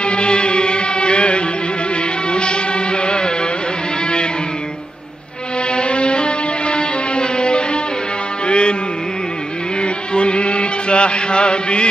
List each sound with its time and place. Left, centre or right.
0.0 s music: left
5.7 s music: left
9.8 s mantra: left